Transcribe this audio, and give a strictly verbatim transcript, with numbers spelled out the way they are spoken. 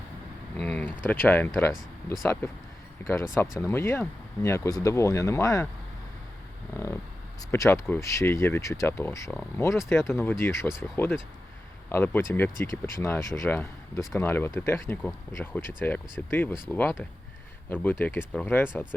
м, втрачає інтерес до сапів і каже: "Сап — це не моє, ніякого задоволення немає". Е, Спочатку ще є відчуття того, що може стояти на воді, щось виходить, але потім, як тільки починаєш вже вдосконалювати техніку, вже хочеться якось іти, веслувати, робити якийсь прогрес, а це.